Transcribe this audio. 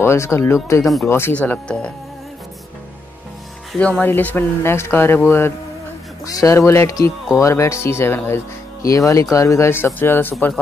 और इसका लुक तो एकदम ग्लॉसी सा लगता है। जो हमारी लिस्ट में नेक्स्ट कार है वो है शेवरोलेट की corvette C7 guys. ये वाली कार भी गाइस सबसे ज़्यादा सुपर।